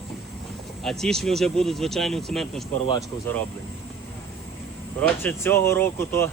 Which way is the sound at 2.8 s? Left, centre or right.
Centre.